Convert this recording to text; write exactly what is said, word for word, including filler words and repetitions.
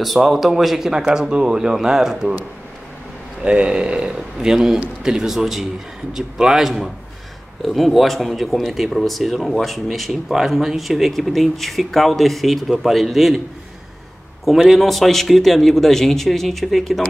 Pessoal, estamos hoje aqui na casa do Leonardo, é, vendo um televisor de, de plasma. Eu não gosto, como eu comentei para vocês, eu não gosto de mexer em plasma, mas a gente vê aqui para identificar o defeito do aparelho dele. Como ele não só é inscrito e amigo da gente, a gente vê aqui dar